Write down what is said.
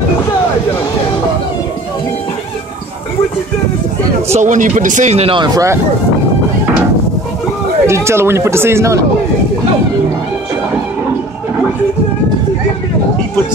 So when do you put the seasoning on it, Fred? Did you tell her when you put the seasoning on it? He put the